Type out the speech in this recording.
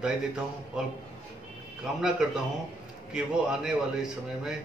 बधाई देता हूं और कामना करता हूं कि वो आने वाले समय में।